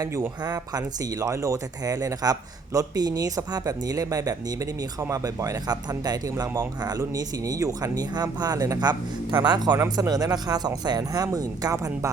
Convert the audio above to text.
อยู่ 5,400 โลแท้ๆเลยนะครับ รถปีนี้สภาพแบบนี้เลขไมล์แบบนี้ไม่ได้มีเข้ามาบ่อยๆนะครับ ท่านใดที่กำลังมองหารุ่นนี้สีนี้อยู่คันนี้ห้ามพลาดเลยนะครับ ทางร้านขอนำเสนอในราคา 259,000 บาท